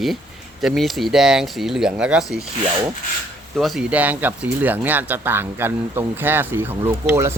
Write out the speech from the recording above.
จะมีสีแดงสีเหลืองแล้วก็สีเขียว ตัวสีแดงกับสีเหลืองเนี่ยจะต่างกันตรงแค่สีของโลโก้และ